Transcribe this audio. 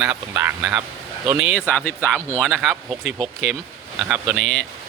นะครับต่างๆนะครับ ตัวนี้ 33 หัวนะครับ 66 เข็มนะครับ ตัวนี้